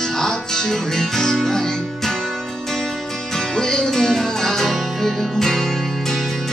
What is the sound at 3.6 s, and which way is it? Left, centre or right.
Music, centre.